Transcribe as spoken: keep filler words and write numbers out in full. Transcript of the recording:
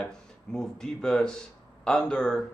Move D-bus under.